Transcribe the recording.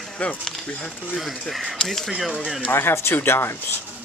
No, we have to leave a tip. We need to figure out what we're gonna do. I have 2 dimes.